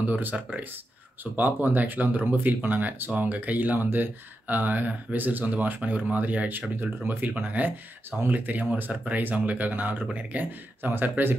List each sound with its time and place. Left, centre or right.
0.1 s speech: right